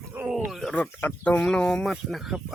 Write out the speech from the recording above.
โอ้ยรถอัตโนมัตินะครับ